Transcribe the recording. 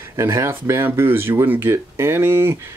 and half bamboos. You wouldn't get any